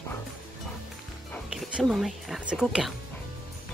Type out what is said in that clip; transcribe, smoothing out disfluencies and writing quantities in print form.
Give it to Mummy. That's a good girl.